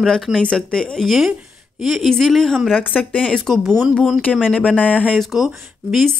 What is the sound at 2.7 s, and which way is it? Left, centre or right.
Speech, left.